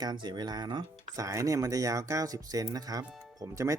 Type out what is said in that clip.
การเสียเวลาเนาะสายเนี่ยมันจะยาว 90 เซนนะครับ ผมจะไม่